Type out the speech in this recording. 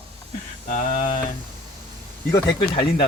아, 이거 댓글 달린다.